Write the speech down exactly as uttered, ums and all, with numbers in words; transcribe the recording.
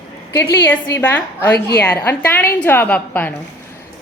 કેટલી યશવીબા? અગિયાર. અને તાણીને જવાબ આપવાનો.